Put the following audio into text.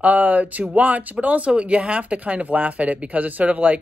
to watch, but also you have to kind of laugh at it because it's sort of like,